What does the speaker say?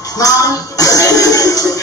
Mommy.